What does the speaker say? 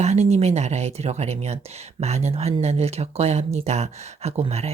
하느님의 나라에 들어가려면 많은 환난을 겪어야 합니다. 하고 말하였다.